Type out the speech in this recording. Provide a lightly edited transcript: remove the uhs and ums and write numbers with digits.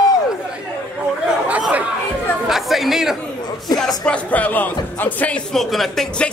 I say Nina, she got a fresh pair of lungs. I'm chain smoking. I think Jay.